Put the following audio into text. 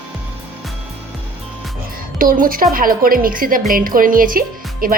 তরমুজটা ভালো করে মিক্সিতে ব্লেন্ড করে নিয়েছি। এবার